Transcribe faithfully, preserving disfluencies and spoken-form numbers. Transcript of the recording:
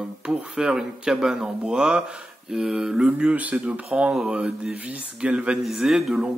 Pour faire une cabane en bois, euh, le mieux c'est de prendre des vis galvanisées de longueur.